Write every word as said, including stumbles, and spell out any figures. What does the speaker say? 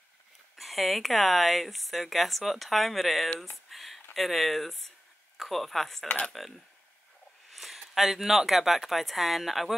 Hey guys, so guess what time it is? It is quarter past eleven. I did not get back by ten. I won't.